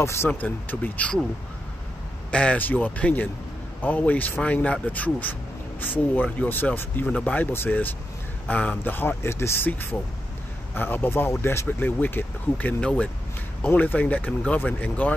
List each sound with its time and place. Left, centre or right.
0.0 s speech: left
0.3 s speech: left
2.3 s speech: centre
7.5 s speech: left
10.7 s speech: left